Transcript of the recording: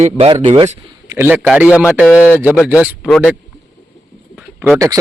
12 દિવસ. એટલે કાળિયા માટે જબરજસ્ત પ્રોટેક્શન.